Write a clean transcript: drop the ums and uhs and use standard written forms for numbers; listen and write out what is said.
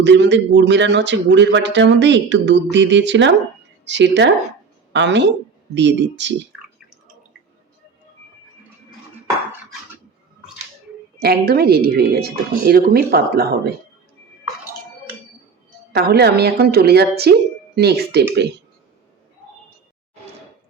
দুধের মধ্যে গুড় মেলানো আছে, গুড়ের বাটিটার মধ্যে একটু দুধ দিয়ে দিয়েছিলাম, সেটা আমি দিয়ে দিচ্ছি। একদমই রেডি হয়ে গেছে, তখন এরকমই পাতলা হবে। তাহলে আমি এখন চলে যাচ্ছি নেক্সট স্টেপে।